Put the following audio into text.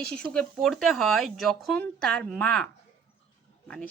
শিশুকে পড়তে হয় যখন তার মা, মানে।